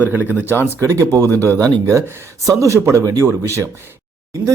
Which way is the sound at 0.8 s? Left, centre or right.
Right.